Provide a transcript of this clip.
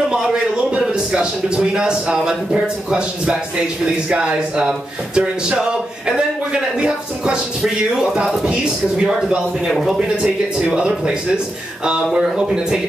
Moderate a little bit of a discussion between us. I prepared some questions backstage for these guys during the show, and then we have some questions for you about the piece because we are developing it. We're hoping to take it to other places. We're hoping to take it.